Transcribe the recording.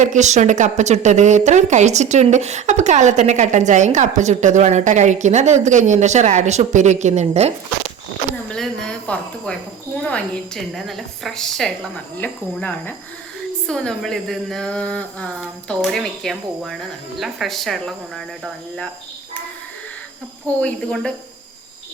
പേർക്ക് ഇഷ്ടമുണ്ട് കപ്പ ചുട്ടത്? എത്ര പേർ കഴിച്ചിട്ടുണ്ട്? അപ്പോൾ കാലത്തന്നെ കട്ടൻ ചായയും കപ്പ ചുട്ടതുമാണ് കേട്ടോ കഴിക്കുന്നത്. അത് കഴിഞ്ഞതിന് ശേഷം റാഡിഷ് ഉപ്പേരി വെക്കുന്നുണ്ട്. നമ്മൾ ഇന്ന് പുറത്ത് പോയപ്പോൾ കൂണ് വാങ്ങിയിട്ടുണ്ട്. നല്ല ഫ്രഷ് ആയിട്ടുള്ള നല്ല കൂണാണ്. സോ നമ്മളിതിന്ന് തോരൻ വെക്കാൻ പോവാണ്. നല്ല ഫ്രഷ് ആയിട്ടുള്ള കൂണാണ് കേട്ടോ. നല്ല. അപ്പോൾ ഇതുകൊണ്ട്.